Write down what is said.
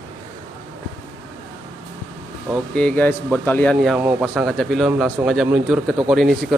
Oke guys, buat kalian yang mau pasang kaca film langsung aja meluncur ke toko Deni Stiker.